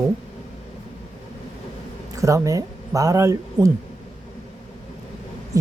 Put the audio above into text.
그 다음에 말할 운.